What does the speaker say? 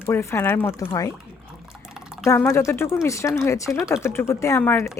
উপরে ফেনার মতো হয়। তো আমার যতটুকু মিশ্রণ হয়েছিল ততটুকুতে আমার।